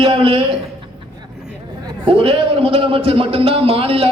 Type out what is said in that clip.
இந்தியாவிலே ஒரே ஒரு முதலமைச்சர் மட்டும்தான் மாநில.